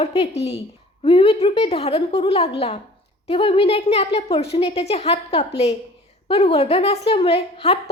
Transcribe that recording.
फेकली. विविध रूपे धारण करू लागला. तेव्हा विनायकने आपल्या परशुने त्याचे हात कापले, पण वरदान असल्यामुळे हात.